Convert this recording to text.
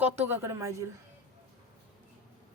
কত করে মাইজিল।